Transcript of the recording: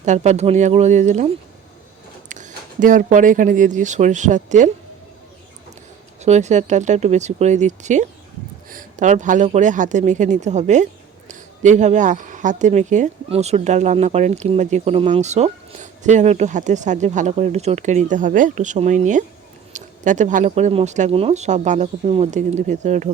তারপর ধনিয়া গুঁড়ো দিয়ে দিলাম। দেওয়ার পরে এখানে দিয়ে দিচ্ছি সরিষার তেল। সরিষার তেলটা একটু বেশি করে দিচ্ছি। তারপর ভালো করে হাতে মেখে নিতে হবে। যেইভাবে হাতে মেখে মসুর ডাল রান্না করেন কিংবা যে কোনো মাংস, সেইভাবে একটু হাতের সাহায্যে ভালো করে একটু চটকে নিতে হবে একটু সময় নিয়ে, যাতে ভালো করে মশলাগুলো সব বাঁধাকপির মধ্যে কিন্তু ভেতরে ঢোকে।